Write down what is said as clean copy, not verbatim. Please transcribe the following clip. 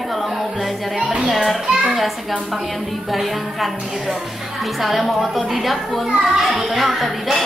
Kalau mau belajar yang benar itu nggak segampang yang dibayangkan gitu. Misalnya mau otodidak pun, sebetulnya otodidak.